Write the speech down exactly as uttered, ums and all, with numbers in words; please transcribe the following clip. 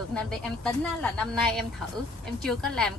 Nên em tính là năm nay em thử, em chưa có làm.